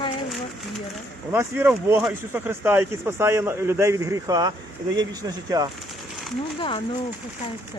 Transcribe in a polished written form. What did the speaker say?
Какая у вас вера? У нас віра в Бога Ісуса Христа, який спасає людей від гріха і дає вічне життя. Ну да, ну какая цель?